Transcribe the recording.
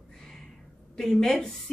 Primer